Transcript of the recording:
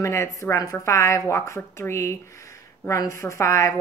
Minutes, run for 5, walk for 3, run for 5,